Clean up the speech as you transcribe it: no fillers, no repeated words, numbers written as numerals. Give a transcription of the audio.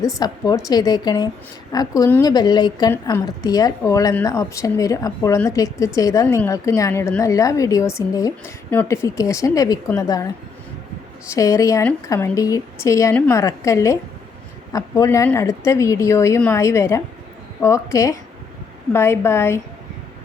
Support ചെയ്തേക്കണേ. ആ കുഞ്ഞു ബെല്ലൈക്കൺ അമർത്തിയാൽ ഓൾ എന്ന ഓപ്ഷൻ വരും. അപ്പോൾ ഒന്ന് ക്ലിക്ക് ചെയ്താൽ നിങ്ങൾക്ക് ഞാനിടുന്ന എല്ലാ വീഡിയോസിന്റെയും നോട്ടിഫിക്കേഷൻ ലഭിക്കുന്നതാണ്. ഷെയർ ചെയ്യാനും കമൻറ്റ് ചെയ്യാനും മറക്കല്ലേ. അപ്പോൾ ഞാൻ അടുത്ത വീഡിയോയുമായി വരാം. Okay, bye bye.